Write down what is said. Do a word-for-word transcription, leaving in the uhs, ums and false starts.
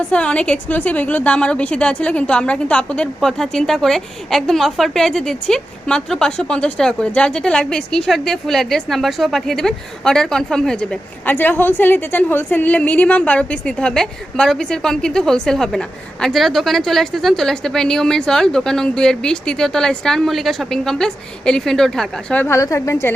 অনেক এক্সক্লুসিভ, এগুলোর দাম আরও বেশি দেওয়া ছিল, কিন্তু আমরা কিন্তু আপুদের কথা চিন্তা করে একদম অফার প্রাইজে দিচ্ছি মাত্র পাঁচশো পঞ্চাশ টাকা করে। যার যেটা লাগবে স্ক্রিনশট দিয়ে full address number সহ পাঠিয়ে দেবেন, অর্ডার কনফার্ম হয়ে যাবে। আর যারা হোলসেল নিতে চান, হোলসেল নিলে মিনিমাম বারো পিস নিতে হবে, বারো পিসের কম কিন্তু হোলসেল হবে না। আর যারা দোকানে চলে আসতে চান, চলে আসতে পারেন new men's world, দোকান নং দুইয়ের বিশ, তৃতীয় তলা, eastern Mallika shopping complex, elephant road, Dhaka. সবাই ভালো থাকবেন। চ্যানেল।